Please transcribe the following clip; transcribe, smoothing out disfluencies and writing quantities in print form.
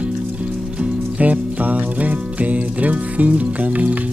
É pau, é pedra, é o fim do caminho.